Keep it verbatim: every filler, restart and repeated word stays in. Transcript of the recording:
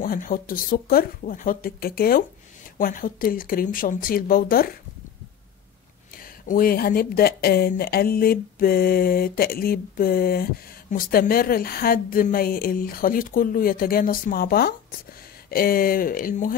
وهنحط السكر وهنحط الكاكاو وهنحط الكريم شانتيه ال powder، وهنبدأ نقلب تقليب مستمر لحد ما الخليط كله يتجانس مع بعض. المهم.